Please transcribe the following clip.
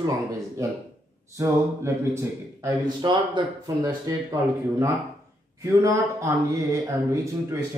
Long base L. So let me check it. I will start from the state called Q0. Q0 on A, I am reaching to a state.